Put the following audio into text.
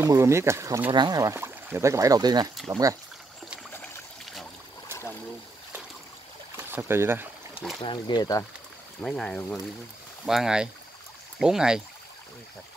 Mưa miết à, không có rắn các bạn. Giờ tới cái bẫy đầu tiên nè, lụm coi. Xong luôn. Sao kỳ vậy ta? Ăn ghê ta. Mấy ngày mình 3 ngày, 4 ngày.